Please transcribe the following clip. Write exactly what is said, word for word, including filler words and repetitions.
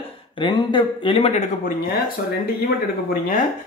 ரெண்டு எலிமெண்ட் எடுக்க போறீங்க. ஸோ ரெண்டு ஈவெண்ட் எடுக்க போறீங்க.